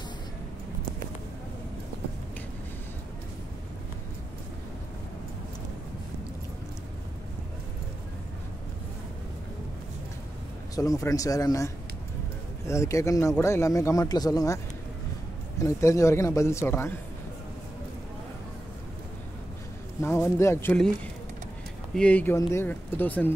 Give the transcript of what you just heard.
சொல்லுங்கள் ஃப்ரெண்ட்ஸ், வேறு என்ன ஏதாவது கேட்கணுன்னா கூட எல்லாமே கமெண்ட்டில் சொல்லுங்கள். எனக்கு தெரிஞ்ச வரைக்கும் நான் பதில் சொல்கிறேன். நான் வந்து ஆக்சுவலி யூஏஇக்கு வந்து 2000.